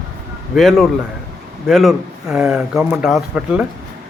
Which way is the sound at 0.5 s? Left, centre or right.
Centre.